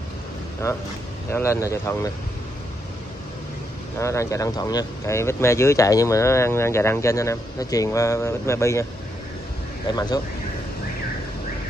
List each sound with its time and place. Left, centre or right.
1.3 s speech: centre
4.0 s speech: centre
9.8 s speech: centre